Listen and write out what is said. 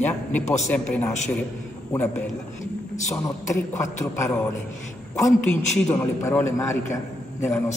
Ne può sempre nascere una bella. Sono 3-4 parole. Quanto incidono le parole, Marica, nella nostra